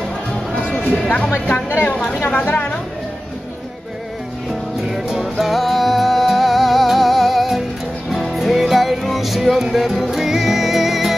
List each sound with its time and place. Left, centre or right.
0.6 s music: left
1.7 s a woman's voice: left
2.1 s speech: left
4.5 s music: centre